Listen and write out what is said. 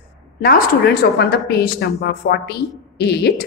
Now students, open the page number 48.